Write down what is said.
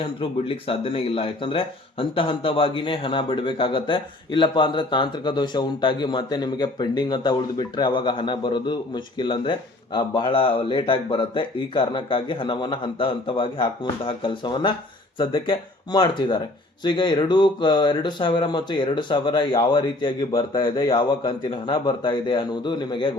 ಅಂತೂ ಬಿಡ್ಲಿಕ್ಕೆ ಸಾಧ್ಯನೇ ಇಲ್ಲ. ಯಾಕಂದ್ರೆ ಹಂತ ಹಂತವಾಗಿನೇ ಹಣ ಬಿಡಬೇಕಾಗತ್ತೆ. ಇಲ್ಲಪ್ಪ ಅಂದ್ರೆ ತಾಂತ್ರಿಕ ದೋಷ ಉಂಟಾಗಿ ಮತ್ತೆ ನಿಮಗೆ ಪೆಂಡಿಂಗ್ ಅಂತ ಉಳಿದು ಬಿಟ್ರೆ ಅವಾಗ ಹಣ ಬರೋದು ಮುಷ್ಕಿಲ್, ಅಂದ್ರೆ ಬಹಳ ಲೇಟ್ ಆಗಿ ಬರುತ್ತೆ. ಈ ಕಾರಣಕ್ಕಾಗಿ ಹಣವನ್ನ ಹಂತ ಹಂತವಾಗಿ ಹಾಕುವಂತಹ ಕೆಲಸವನ್ನ ಸದ್ಯಕ್ಕೆ ಮಾಡ್ತಿದ್ದಾರೆ. ಸೊ ಈಗ 2000 ಮತ್ತು 2000 ಯಾವ ರೀತಿಯಾಗಿ ಬರ್ತಾ ಇದೆ, ಯಾವ ಕಂತಿನ ಹಣ ಬರ್ತಾ ಇದೆ ಅನ್ನೋದು ನಿಮಗೆ.